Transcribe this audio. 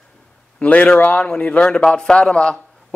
And later on, when he learned about Fatima,